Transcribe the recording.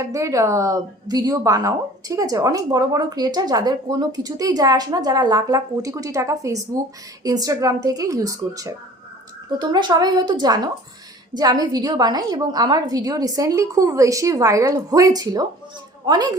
ক্রিয়েটারদের video বানাও, ঠিক আছে? অনেক বড় বড় ক্রিয়েটার যাদের কোনো কিছুতেই যায় আসে না, যারা লাখ লাখ কোটি কোটি টাকা ফেসবুক, ইনস্টাগ্রাম থেকে ইউজ করছে। তো তোমরা সবাই হয়তো জানো যে আমি ভিডিও বানাই এবং আমার ভিডিও রিসেন্টলি খুব বেশি ভাইরাল হয়েছিল। অনেক।